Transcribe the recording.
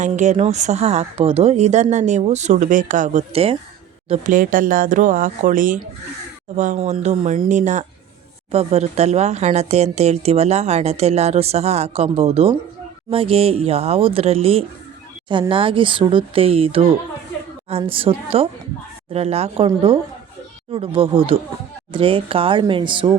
ಹಾಗೇನೂ ಸಹ ಹಾಕ್ಬೋದು. ಇದನ್ನು ನೀವು ಸುಡಬೇಕಾಗುತ್ತೆ. ಒಂದು ಪ್ಲೇಟಲ್ಲಾದರೂ ಹಾಕ್ಕೊಳ್ಳಿ, ಅಥವಾ ಒಂದು ಮಣ್ಣಿನ ಬರುತ್ತಲ್ವ, ಹಣತೆ ಅಂತ ಹೇಳ್ತೀವಲ್ಲ, ಹಣತೆಲ್ಲಾದ್ರು ಸಹ ಹಾಕೊಬೋದು. ನಿಮಗೆ ಯಾವುದರಲ್ಲಿ ಚೆನ್ನಾಗಿ ಸುಡುತ್ತೆ ಇದು ಅನಿಸುತ್ತೋ ಅದರಲ್ಲಿ ಹಾಕ್ಕೊಂಡು ಸುಡಬಹುದು. ಆದರೆ ಕಾಳು ಮೆಣಸು.